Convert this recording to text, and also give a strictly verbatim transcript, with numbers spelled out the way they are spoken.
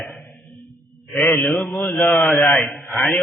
ပေလူပူဇော်၌ခံယူ။